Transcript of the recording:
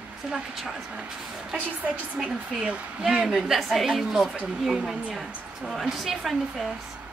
So like a chat as well. As you said, just to make them feel human that's it, and loved and wanted. human, Yeah. So, and to see a friendly face.